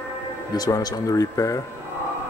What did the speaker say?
This one is under repair.